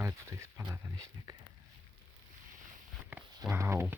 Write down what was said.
Ale tutaj spada ten śnieg. Wow.